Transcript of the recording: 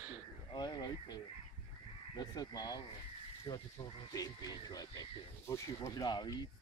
Ale je veliký. 10 má, vole. Ty pičo, je pěkný. Hoši, možná víc.